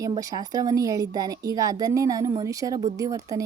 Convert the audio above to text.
ಎಂಬ ಶಾಸ್ತ್ರವನ್ನು ಹೇಳಿದ್ದಾನೆ. ಈಗ ಅದನ್ನೇ ನಾನು ಮನುಷ್ಯರ ಬುದ್ಧಿವರ್ತನೆ.